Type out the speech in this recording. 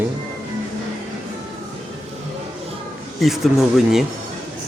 Істина в вині.